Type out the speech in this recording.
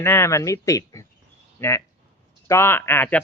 หน้ามันไม่ติด นะ ก็อาจจะ